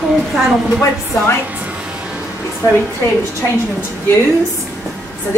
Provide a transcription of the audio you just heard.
Call plan on the website, it's very clear it's changing them to use. So